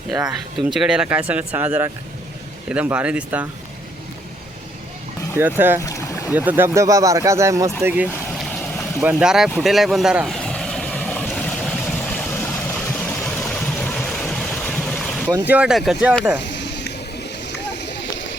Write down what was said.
या तुमच्याकडे याला काय सांगत सांगा जरा, एकदम भारी दिसता. येथ येथ धबधबा बारकाच आहे मस्त की, बंधारा आहे, फुटेल आहे बंधारा. कोणते वाट कचे वाट?